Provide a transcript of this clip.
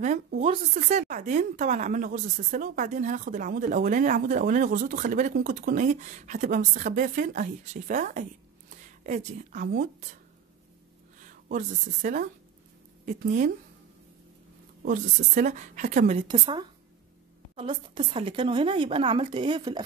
تمام، وغرزه السلسلة. بعدين طبعا عملنا غرزه السلسلة، وبعدين هناخد العمود الأولاني. العمود الأولاني غرزته خلي بالك ممكن تكون إيه، هتبقى مستخبيه فين، اهي شايفاها اهي. ادي عمود، غرزه سلسلة، 2، غرزه سلسلة. هكمل التسعة. خلصت التسعة اللي كانوا هنا، يبقى أنا عملت إيه في الأخير؟